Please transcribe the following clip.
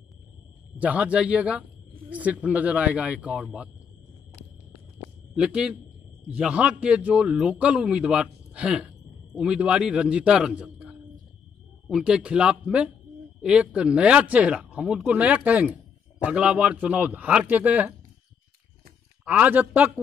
जहां जाइएगा सिर्फ नजर आएगा एक और बात। लेकिन यहाँ के जो लोकल उम्मीदवार हैं, उम्मीदवारी रंजीता रंजन का, उनके खिलाफ में एक नया चेहरा, हम उनको नया कहेंगे, अगला बार चुनाव हार के गए हैं, आज तक।